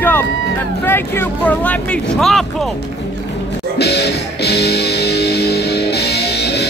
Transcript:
Up, and thank you for letting me talk.